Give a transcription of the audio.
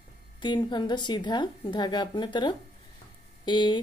3 फंदा सीधा, धागा अपने तरफ, 1।